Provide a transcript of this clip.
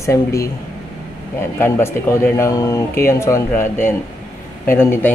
Assembly. Yan, canvas decoder ng Keon Sondra. Then, meron din tayong